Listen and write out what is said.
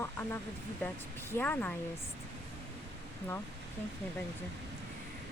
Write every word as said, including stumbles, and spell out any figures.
A nawet widać, piana jest. No, pięknie będzie.